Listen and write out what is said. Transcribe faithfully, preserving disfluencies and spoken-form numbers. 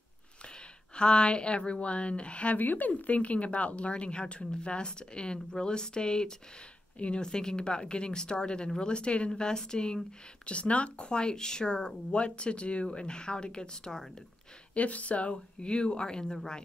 Hi, everyone. Have you been thinking about learning how to invest in real estate? You know, thinking about getting started in real estate investing, just not quite sure what to do and how to get started? If so, you are in the right